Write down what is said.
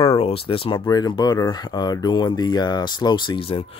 Pearls, that's my bread and butter during the slow season.